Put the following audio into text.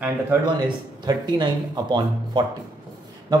And the third one is 39 upon 40. Now